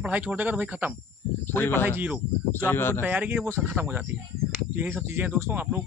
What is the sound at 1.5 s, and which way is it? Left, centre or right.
Speech, left.